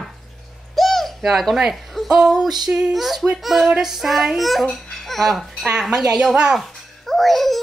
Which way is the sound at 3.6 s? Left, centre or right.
Centre.